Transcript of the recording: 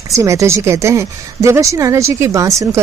श्री मैत्रेय जी कहते हैं, देवर्षि नारद जी की बात सुनकर।